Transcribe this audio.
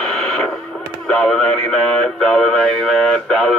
$1.99, $1.99, $1.